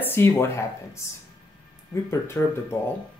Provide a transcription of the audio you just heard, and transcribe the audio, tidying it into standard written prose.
Let's see what happens. We perturb the ball.